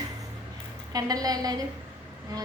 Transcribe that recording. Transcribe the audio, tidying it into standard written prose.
കണ്ടല്ലോ എല്ലാവരും. ഞങ്ങൾ.